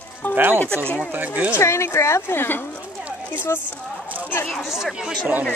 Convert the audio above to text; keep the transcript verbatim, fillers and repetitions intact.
Balance doesn't look that good. I'm trying to grab him. He's supposed to just start pushing under.